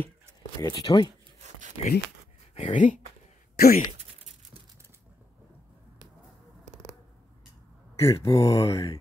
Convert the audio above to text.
I got your toy. You ready? Are you ready? Go get it. Good boy.